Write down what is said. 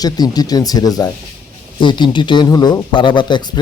তিনটি ট্রেন ছেড়ে যায়। এই তিনটি ট্রেন হলো পারাবাত এক্সপ্রেস।